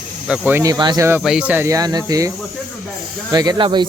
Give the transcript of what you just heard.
કોઈની પાસે હવે પૈસા રહ્યા નથી. ભાઈ, કેટલા પૈસા?